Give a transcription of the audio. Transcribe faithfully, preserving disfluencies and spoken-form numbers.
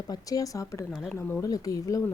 பச்சையாக சாப்பிட்றதுனால நம்ம உடலுக்கு இவ்வளவு.